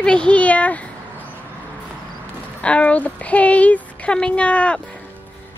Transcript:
Over here are all the peas coming up.